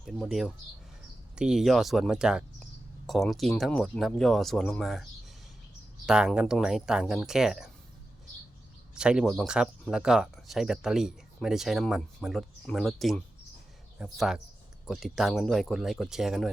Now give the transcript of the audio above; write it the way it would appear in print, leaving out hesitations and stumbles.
เป็นโมเดล ที่ย่อส่วนมาจาก ของจริงทั้งหมดนะครับย่อส่วนลงมา ต่างกันตรงไหนต่างกันแค่ ใช้รีโมทบังคับ แล้วก็ใช้แบตเตอรี่ไม่ได้ใช้น้ำมันเหมือนรถจริง นะครับฝากกดติดตามกันด้วยกดไลค์กดแชร์กันด้วย。